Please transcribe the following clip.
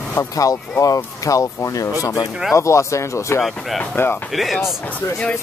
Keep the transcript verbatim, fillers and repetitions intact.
Of Calif- of California or something. Oh, the bacon wrap? Of Los Angeles, yeah. The bacon wrap. Yeah. It is.